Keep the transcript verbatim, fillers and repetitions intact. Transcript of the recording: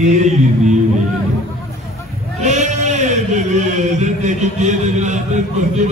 Ei, beleza, tem que ter na esportiva.